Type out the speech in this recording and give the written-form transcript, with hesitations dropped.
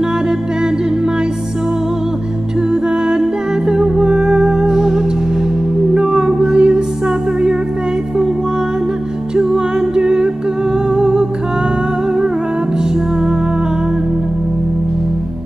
Not abandon my soul to the netherworld, nor will you suffer your faithful one to undergo corruption.